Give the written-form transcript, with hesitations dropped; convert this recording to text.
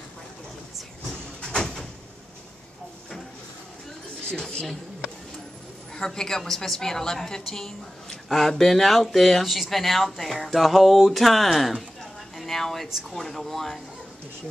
Right with you, Miss Harrison. Excuse me. Her pickup was supposed to be at 11:15. I've been out there She's been out there, the whole time. and now it's 12:45.